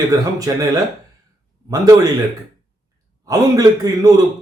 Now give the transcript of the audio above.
கிரகம் சென்னையில் மந்தவெளியில் இருக்குது. அவங்களுக்கு இன்னொரு